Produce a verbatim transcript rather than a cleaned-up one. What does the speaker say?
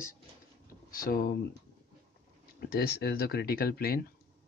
So this is the critical plane.